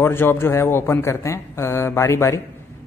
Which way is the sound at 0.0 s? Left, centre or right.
Left.